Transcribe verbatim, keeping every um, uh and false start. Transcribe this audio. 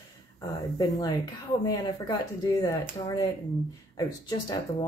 Uh, I've been like, oh man, I forgot to do that, darn it. And I was just at the